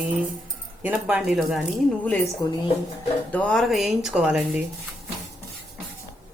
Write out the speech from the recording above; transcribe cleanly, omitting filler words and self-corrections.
ఇనప బాండీలో కానీ నువ్వులు వేసుకొని దోరగా వేయించుకోవాలండి.